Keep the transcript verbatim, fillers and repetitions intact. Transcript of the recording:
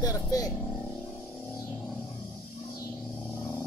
That effect.